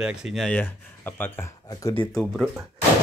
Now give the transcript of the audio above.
Reaksinya ya, apakah aku ditubruk?